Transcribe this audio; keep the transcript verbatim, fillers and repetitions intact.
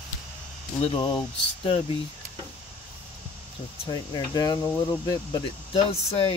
Little old stubby. So tighten her down a little bit, but it does say